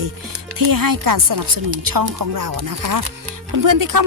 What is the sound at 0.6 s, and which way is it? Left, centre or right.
Speech, right.